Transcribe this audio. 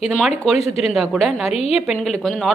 இது மாதிரி கொடி சுற்றிருந்தா கூட நிறைய பெண்களுக்கு வந்து.